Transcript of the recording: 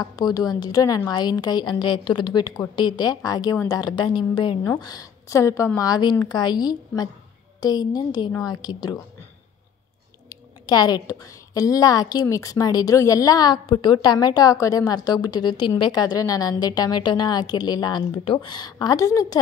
ಹಾಕ್ಬೋದು ಅಂದಿದ್ರು. ನಾನು ಮಾವಿನಕಾಯಿ ಅಂದರೆ ತುರಿದ್ಬಿಟ್ಟು ಕೊಟ್ಟಿದ್ದೆ. ಹಾಗೆ ಒಂದು ಅರ್ಧ ನಿಂಬೆಹಣ್ಣು, ಸ್ವಲ್ಪ ಮಾವಿನಕಾಯಿ ಮತ್ತು ಇನ್ನೊಂದೇನೋ ಹಾಕಿದ್ರು, ಕ್ಯಾರೆಟು ಎಲ್ಲ ಹಾಕಿ ಮಿಕ್ಸ್ ಮಾಡಿದರು. ಎಲ್ಲ ಹಾಕ್ಬಿಟ್ಟು ಟೊಮೆಟೊ ಹಾಕೋದೇ ಮರ್ತೋಗ್ಬಿಟ್ಟಿದ್ರು. ತಿನ್ನಬೇಕಾದ್ರೆ ನಾನು ಅಂದೆ ಟೊಮೆಟೊನ ಹಾಕಿರಲಿಲ್ಲ ಅಂದ್ಬಿಟ್ಟು. ಆದ್ರೂ.